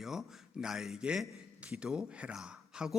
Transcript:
나에게 기도해라 하고.